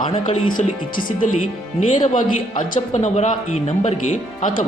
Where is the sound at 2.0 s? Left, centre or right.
Left.